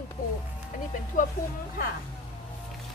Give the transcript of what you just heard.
ปลูก อันนี้เป็นถั่วพุ่มค่ะ